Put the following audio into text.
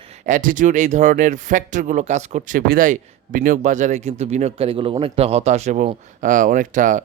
Attitude, এই ধরনের ফ্যাক্টরগুলো কাজ করছে বিধায় বিনিয়োগ বাজারে কিন্তু বিনিয়োগকারীগুলো অনেকটা হতাশ এবং অনেকটা।